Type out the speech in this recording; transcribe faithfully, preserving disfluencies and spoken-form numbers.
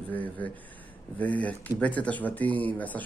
וקיבץ את השבטים ועשה.